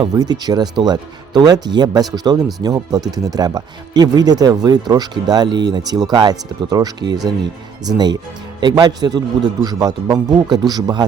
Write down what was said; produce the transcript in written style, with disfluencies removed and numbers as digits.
Вийти через туалет. Туалет є безкоштовним, з нього платити не треба. І вийдете ви трошки далі на цій локації, тобто трошки за неї. Як бачите, тут буде дуже багато бамбука, дуже багато.